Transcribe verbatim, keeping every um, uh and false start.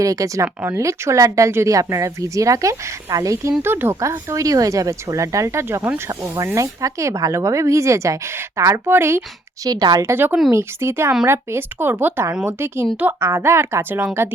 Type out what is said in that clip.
রেখেছিলাম। অনলি ছোলার ডাল যদি আপনারা ভিজিয়ে রাখেন, তাহলেই কিন্তু ধোকা তৈরি হয়ে যাবে। ছোলার ডালটা যখন ওভারনাইট থাকে, ভালোভাবে ভিজে যায়। তারপরেই সেই ডালটা যখন মিক্সিতে আমরা পেস্ট করব, তার মধ্যে কিন্তু আদা আর কাঁচা লঙ্কা।